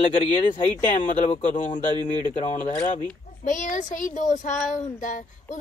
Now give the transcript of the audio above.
گل کریے ایہدے صحیح ٹائم مطلب کدوں ہوندا وی میٹ کراؤن دا ایہدا وی؟ بھئی ایہدا صحیح 2 سال ہوندا۔